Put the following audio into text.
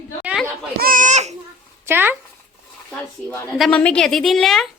ચાલ. તાર મમ્મી કહેતી હતી ને લે.